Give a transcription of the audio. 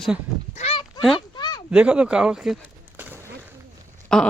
હે, દેખો તો કાળો કે.